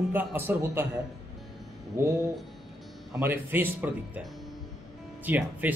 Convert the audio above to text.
उनका असर होता है वो हमारे फेस पर दिखता है। जी हाँ, फेस।